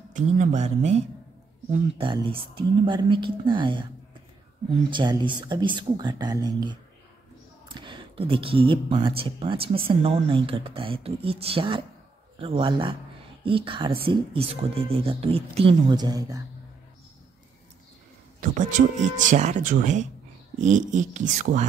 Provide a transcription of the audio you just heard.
3 बार में 39, 3 बार में कितना आया 39। अब इसको घटा लेंगे तो देखिए ये 5 है, 5 में से 9 नहीं घटता है, तो ये 4 वाला एक हासिल इसको दे देगा, तो ये 3 हो जाएगा। तो बच्चों ये 4 जो है ये एक इसको।